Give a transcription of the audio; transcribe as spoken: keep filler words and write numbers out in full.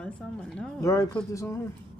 It's on my nose. You already put this on her?